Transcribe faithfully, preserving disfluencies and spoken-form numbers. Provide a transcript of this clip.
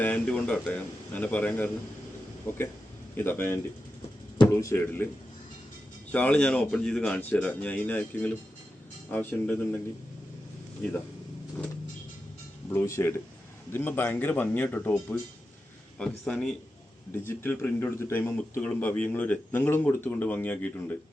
Pant കൊണ്ടാട്ടെ ഞാൻ അങ്ങനെ പറയാൻ കാരണം. ഓക്കെ, ഇതാ പാൻറ് ബ്ലൂ ഷെയ്ഡിൽ. ഷാള് ഞാൻ ഓപ്പൺ ചെയ്ത് കാണിച്ചു തരാം. ഞാൻ അതിനാർക്കെങ്കിലും ആവശ്യമുണ്ടെന്നുണ്ടെങ്കിൽ. ഇതാ ബ്ലൂ ഷെയ്ഡ്. ഇതിമ്മ ഭയങ്കര ഭംഗിയാട്ടോ top. Pakistani digital print കൊടുത്തിട്ട് അതിന്മേൽ മുത്തുകളും പവിയങ്ങളും രത്നങ്ങളും കൊടുത്തുകൊണ്ട് ഭംഗിയാക്കിയിട്ടുണ്ട്.